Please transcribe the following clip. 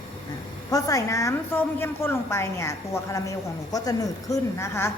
พอใส่น้ำส้มเข้มข้นลงไปเนี่ย ตัวคาราเมลของหนูก็จะหนืดขึ้นนะคะ